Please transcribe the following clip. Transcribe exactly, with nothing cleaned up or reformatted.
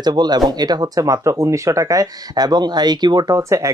এবং এটা হচ্ছে মাত্র উনিশশো টাকায়। এবং এই কিবোর্ডটা হচ্ছে।